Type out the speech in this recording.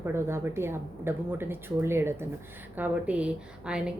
కనపడవు కాబట్టి ఆ డబ్బు మూటని చూడలేడు అతను. కాబట్టి ఆయన.